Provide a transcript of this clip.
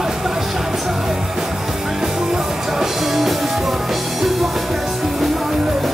(no speech)